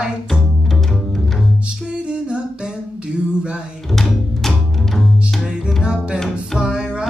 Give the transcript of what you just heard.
Straighten up and do right. Straighten up and fly right.